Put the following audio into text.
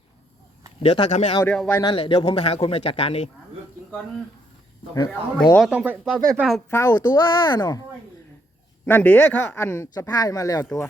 เดี๋ยวถ้าเขาไม่เอาเดี๋ยวไว้นั่นแหละเดี๋ยวผมไปหาคนมาจัดการเอง กินก่อน บอต้องไปเฝ้าตัวเนาะ นั่นเดี๋ยวเขาอันสะพายมาแล้วตัว